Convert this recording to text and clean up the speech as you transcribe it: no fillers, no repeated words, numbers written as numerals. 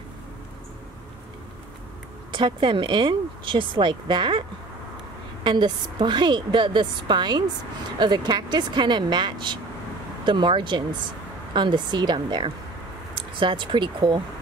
Tuck them in just like that. And the spines of the cactus kind of match the margins on the sedum there. So that's pretty cool.